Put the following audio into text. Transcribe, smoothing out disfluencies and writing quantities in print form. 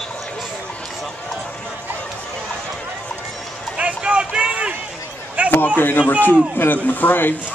Let's go, D! Ball carrier number 2, Kenneth McCray.